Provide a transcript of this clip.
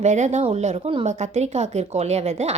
விதை தான் உள்ளே இருக்கும். நம்ம கத்திரிக்காய்க்கு இருக்கோம் இல்லையா விதை,